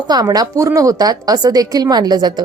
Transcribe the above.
कामना पूर्ण होतात असं देखील मानलं जातं.